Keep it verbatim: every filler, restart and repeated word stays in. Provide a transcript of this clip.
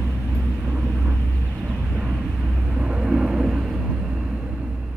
(no speech)